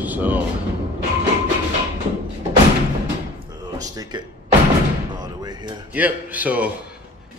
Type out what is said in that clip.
So I'll stick it all the way here. Yep, so.